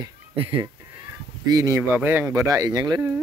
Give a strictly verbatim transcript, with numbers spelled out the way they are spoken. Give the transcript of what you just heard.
ปีนี้บ่แพงบ่ได้หยังเล